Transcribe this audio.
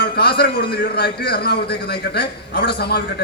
കാസർഗോഡ് നിന്ന് ലീഡറായിട്ട് എറണാകുളത്തേക്ക് നയിക്കട്ടെ, അവിടെ സമാപിക്കട്ടെ.